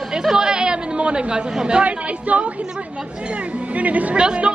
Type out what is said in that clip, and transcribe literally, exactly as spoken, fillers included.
It's not eight A M in the morning, guys, I promise. Guys, it's dark in the room. No, no, no, this That's not.